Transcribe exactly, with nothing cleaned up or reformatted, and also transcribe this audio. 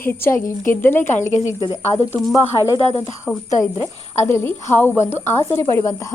ಹೆಚ್ಚಾಗಿ ಗೆದ್ದಲೇ ಕಾಣಲಿಕ್ಕೆ ಸಿಗ್ತದೆ. ಆದರೆ ತುಂಬ ಹಳೆದಾದಂತಹ ಹುತ್ತ ಇದ್ದರೆ ಅದರಲ್ಲಿ ಹಾವು ಬಂದು ಆಸರೆ ಪಡೆಯುವಂತಹ.